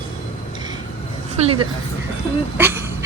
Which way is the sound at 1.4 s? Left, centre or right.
Centre.